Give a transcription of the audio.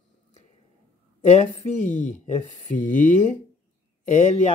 FI é Fi, LH.